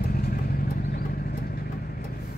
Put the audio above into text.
(no speech)